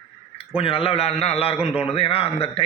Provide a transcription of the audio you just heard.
கொஞ்சம் நல்லா விளையாடுனா நல்லாயிருக்கும்னு தோணுது. ஏன்னா அந்த